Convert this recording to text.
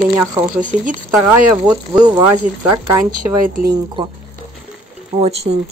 Линяха уже сидит, вторая вот вылазит, заканчивает линьку. Очень